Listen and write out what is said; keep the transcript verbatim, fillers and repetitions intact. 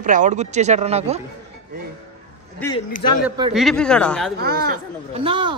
ఇప్పుడు ఎవడు గుర్తు చేశాడు నాకు? నిజాలు చెప్పాడు. పీడిపి కాడా? అన్నా.